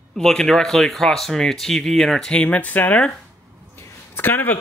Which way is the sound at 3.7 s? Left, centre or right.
Left.